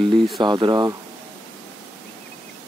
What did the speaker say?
Delhi Shahdara.